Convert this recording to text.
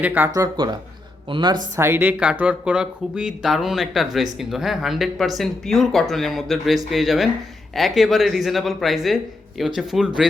Cutwork করা, ওনার সাইডে cutwork করা খুবই দারুণ একটা ড্রেস কিন্তু। হ্যাঁ, 100% পিওর কটনের মধ্যে ড্রেস পেয়ে যাবেন একেবারে রিজনেবল প্রাইসে। এ হচ্ছে ফুল ড্রেস।